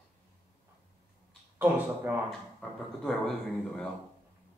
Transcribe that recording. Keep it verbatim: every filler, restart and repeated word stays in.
Come sta più avanti? Ma perché tu hai quasi finito, mi dà.